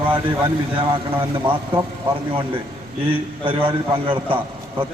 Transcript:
പരിപാടി വൻ വിജയമാക്കണമെന്ന് മാത്രം പറഞ്ഞുകൊണ്ട് ഈ പരിപാടിയിൽ പങ്കെടുത്ത.